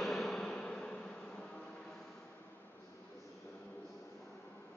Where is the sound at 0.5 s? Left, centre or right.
Centre.